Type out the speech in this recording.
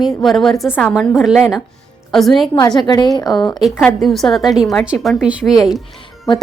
मी वरवरचं सामान भरलं आहे ना, अजून एक माझ्याकडे एखाद दिवसात आता डीमार्टची पण पिशवी येईल. मग.